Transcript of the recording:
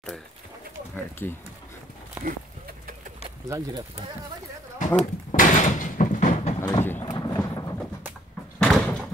Aqui. Vai direto. Olha aqui.